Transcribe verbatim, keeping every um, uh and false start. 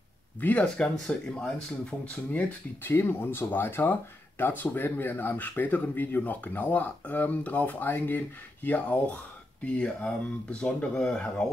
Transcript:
Wie das Ganze im Einzelnen funktioniert, die Themen und so weiter, dazu werden wir in einem späteren Video noch genauer ähm, drauf eingehen. Hier auch die ähm, besondere Herausforderung.